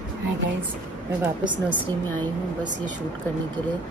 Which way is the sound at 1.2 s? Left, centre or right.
Centre.